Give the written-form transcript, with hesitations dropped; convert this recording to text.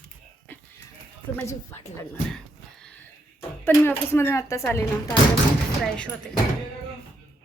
तर माझी वाट लागणार. पण मी ऑफिसमधून आत्ताच आले ना, तर आता मी फ्रेश होते.